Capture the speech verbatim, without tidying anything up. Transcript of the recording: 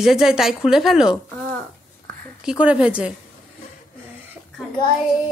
ভিজে যায় তাই খুলে ফেলো? কি করে ভেজে?